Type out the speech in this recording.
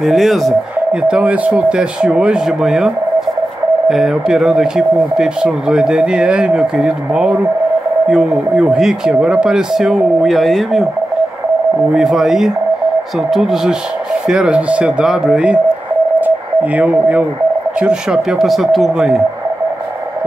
Beleza? Então esse foi o teste de hoje de manhã, operando aqui com o PY2DNR, meu querido Mauro e o Rick. Agora apareceu o IAM, o Ivaí, são todos os feras do CW aí, e eu tiro o chapéu para essa turma aí.